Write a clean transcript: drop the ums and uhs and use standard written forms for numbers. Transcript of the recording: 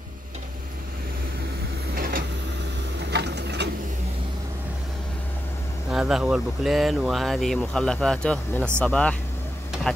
هذا هو البوكلين وهذه مخلفاته من الصباح.